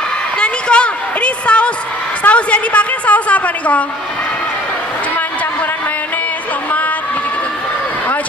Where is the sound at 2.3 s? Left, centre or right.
Left.